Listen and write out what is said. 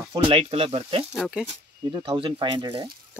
Full light colour ಬರುತ್ತೆ. ಇದು 1500.